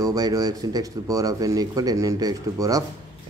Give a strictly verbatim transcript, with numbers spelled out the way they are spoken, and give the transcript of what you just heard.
By dou x into x to power of n equal n into x to power of.